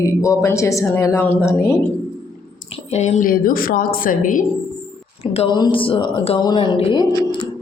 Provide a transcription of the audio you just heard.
Open చేశాను ఎలా ఉందని. ఏం లేదు, ఫ్రాక్స్ అవి, గౌన్ అండి.